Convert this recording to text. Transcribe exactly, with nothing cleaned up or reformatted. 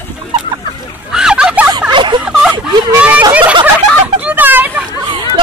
गीत।